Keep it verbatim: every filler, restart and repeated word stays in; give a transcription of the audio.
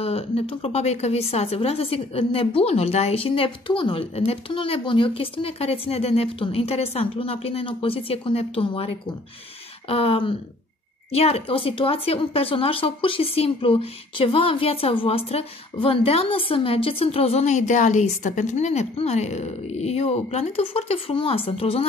Neptun probabil că visați. Vreau să zic nebunul, dar e și Neptunul. Neptunul nebun e o chestiune care ține de Neptun. Interesant, luna plină în opoziție cu Neptun, oarecum. Um, iar o situație, un personaj sau pur și simplu ceva în viața voastră vă îndeamnă să mergeți într-o zonă idealistă. Pentru mine Neptun are, e o planetă foarte frumoasă, într-o zonă